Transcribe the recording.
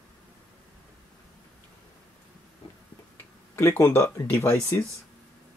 Click on the devices.